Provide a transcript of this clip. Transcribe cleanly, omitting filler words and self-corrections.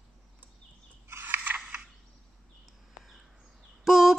Bob.